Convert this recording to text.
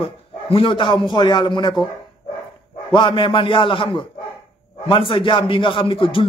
Mu ñëw taxaw, mu xool Yàlla, mu ne ko: "Waa, mais man Yàlla, xam nga man sa jaam bi nga xam ni ko julli."